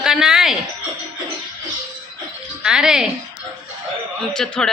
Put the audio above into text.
का नाही? अरे आमच्या थोड्या.